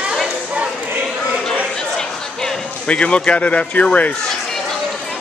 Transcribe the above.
We can look at it after your race.